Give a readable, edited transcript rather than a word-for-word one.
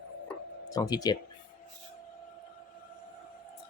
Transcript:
ช่องที่ 7